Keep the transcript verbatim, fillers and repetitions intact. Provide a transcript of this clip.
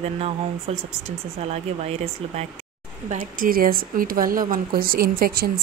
ఏదన్నా harmful substances, అలాగే వైరస్లు, బ్యాక్ బ్యాక్టీరియాస్ వీటి వల్ల మనకు ఇన్ఫెక్షన్స్.